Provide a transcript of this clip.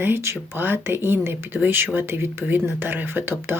Не чіпати і не підвищувати відповідно тарифи. Тобто